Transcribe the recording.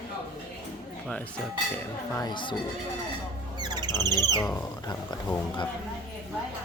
ฝ้ายเสื้อแขนฝ้ายสูท ตอนนี้ก็ทำกระทงครับ